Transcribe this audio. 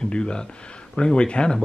Can do that. But anyway, Cannon.